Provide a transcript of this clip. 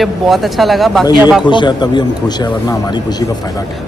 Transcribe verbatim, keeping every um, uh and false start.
बहुत अच्छा लगा। बाकी अब आपको खुश है तभी हम खुश है, वरना हमारी खुशी का फायदा क्या।